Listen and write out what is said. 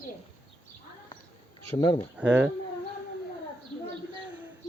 Şunlar mı? He.